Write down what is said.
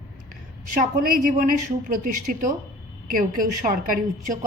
সকলেই জীবনে সুপ্রতিষ্ঠিত, কেউ কেউ সরকারি উচ্চ।